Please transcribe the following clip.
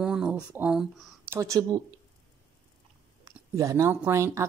One of untouchable. You are now crying.